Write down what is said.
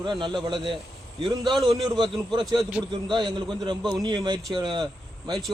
ரூபா நல்ல விலைது. இருந்தாலும் ஒன்று ஒரு 10 30 ரூபா சேர்த்து கொடுத்துருந்தா எங்களுக்கு வந்து ரொம்ப உண்ணிய மகிழ்ச்சி.